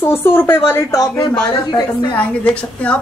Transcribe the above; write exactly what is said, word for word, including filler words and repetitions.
सौ सौ रुपए वाले टॉप है, बालाजी पैटर्न में आएंगे, देख सकते हैं आप।